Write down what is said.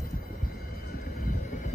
(no speech)